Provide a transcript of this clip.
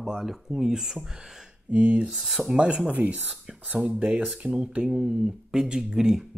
Trabalha com isso. E, mais uma vez, são ideias que não têm um pedigree.